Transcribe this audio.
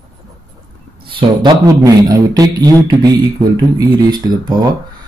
So that would mean I would take u to be equal to e raised to the power